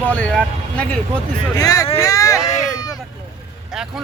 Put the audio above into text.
বলে নাকি? এখন।